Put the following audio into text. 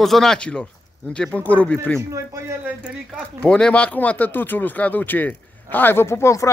Cozonacilor. Începând cu Rubi primul. Punem acum tătuțul că aduce. Hai, vă pupăm, frate.